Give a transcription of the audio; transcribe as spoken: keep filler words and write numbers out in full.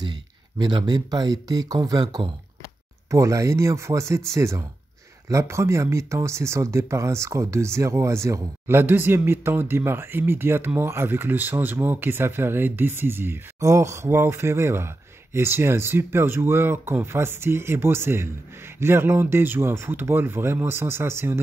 Mais n'a même pas été convaincant. Pour la énième fois cette saison. La première mi-temps s'est soldée par un score de zéro à zéro. La deuxième mi-temps démarre immédiatement avec le changement qui s'avérait décisif. Or, João Ferreira est chez un super joueur comme Fasti et Bossel. L'Irlandais joue un football vraiment sensationnel.